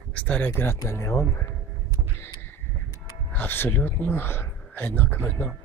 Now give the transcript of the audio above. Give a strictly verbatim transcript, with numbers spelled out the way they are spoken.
Стария град на Леон. Абсолютно едно към едно.